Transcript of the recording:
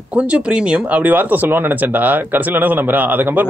கொஞ்சம் பிரீமியம் அப்படி வார்த்தை சொல்லுவான்னு நினைச்சேன்டா. கடைசியில் என்ன சொன்ன பாரு, அதை கம்பேர்.